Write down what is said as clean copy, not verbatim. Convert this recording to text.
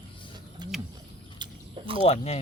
บ่อนใหญ่